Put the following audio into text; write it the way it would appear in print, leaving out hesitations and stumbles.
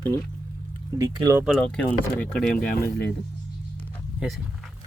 Dicky లోపల okay ఉంది sir, ఎక్కడ ఏం డ్యామేజ్ లేదు. ఎస్.